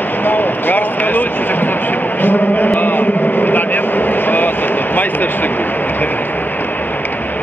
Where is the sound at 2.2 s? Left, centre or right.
Left.